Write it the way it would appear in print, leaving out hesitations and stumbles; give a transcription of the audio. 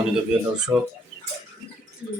প্রিয় দর্শক।